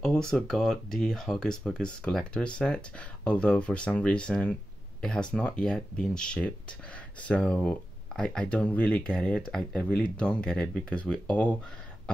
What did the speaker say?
Also got the Hocus Pocus collector set, although for some reason it has not yet been shipped, so I don't really get it. I really don't get it, because we all